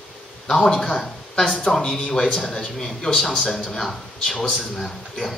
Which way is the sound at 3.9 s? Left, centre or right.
Centre.